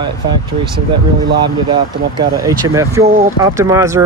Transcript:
Factory, so that really livened it up. And I've got a HMF fuel optimizer.